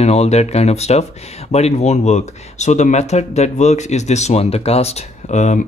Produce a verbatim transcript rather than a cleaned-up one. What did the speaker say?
And all that kind of stuff, but it won't work. So the method that works is this one, the cast um,